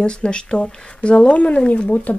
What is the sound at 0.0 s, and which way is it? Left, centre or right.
Speech, left.